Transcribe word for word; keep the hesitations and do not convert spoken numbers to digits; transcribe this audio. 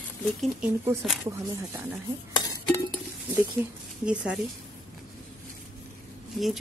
लेकिन इनको सबको हमें हटाना है। देखिए ये सारी, ये जो।